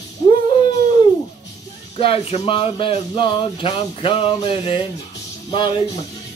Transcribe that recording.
Woo! Guys, Molly been a long time coming in. Molly.